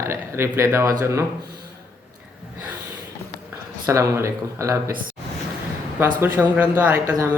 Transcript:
Reply দেওয়ার জন্য। আসসালামু আলাইকুম, আল্লাহ হাফেজ। পাসপোর্ট সংক্রান্ত আরেকটা ঝামেলা।